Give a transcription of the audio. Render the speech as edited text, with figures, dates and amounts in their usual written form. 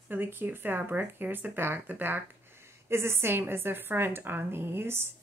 Really cute fabric. Here's the back. The back is the same as the front on these.